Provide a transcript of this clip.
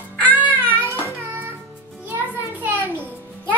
Ah, Io sono Sammy.